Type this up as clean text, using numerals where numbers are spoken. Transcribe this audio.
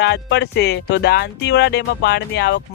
પડશે તો દાંતીવાડા ડેમમાં પાણીની આવક.